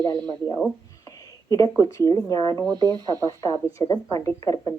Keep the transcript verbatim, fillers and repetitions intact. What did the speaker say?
ചെയ്താൽ മതിയാവും. ഇടക്കൊച്ചിയിൽ ജ്ഞാനോദയം സഭ സ്ഥാപിച്ചതും പണ്ഡിറ്റ് കറുപ്പൻ.